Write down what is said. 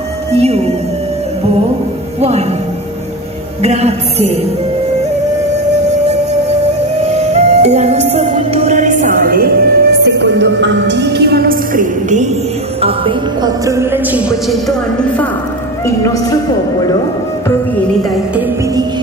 Yu Bo Wan. Grazie. La nostra cultura risale, secondo antichi manoscritti, a ben 4500 anni fa. Il nostro popolo proviene dai tempi di